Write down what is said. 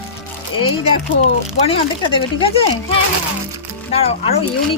এই দেখো, বনি অর্ধেকটা দেবে, ঠিক আছে? হ্যাঁ। দাঁড়াও, আরো ইউনিক।